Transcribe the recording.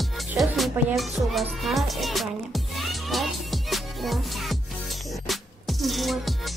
Сейчас они появятся у вас на экране. Раз, два, три. Вот.